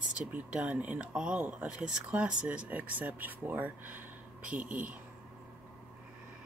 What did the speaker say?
To be done in all of his classes except for PE.